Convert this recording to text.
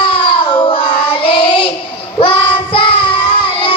Alaihi Wasallam.